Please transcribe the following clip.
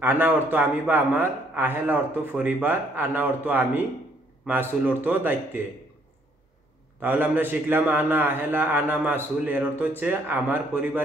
আনা অর্থ আমি বা আমার, আহেলা অর্থ পরিবার, আনা অর্থ আমি, মাসুল অর্থ দায়িত্বে। তাহলে আমরা শিখলাম আনা আহেলা আনা মাসুল, এর অর্থ হচ্ছে আমার পরিবার।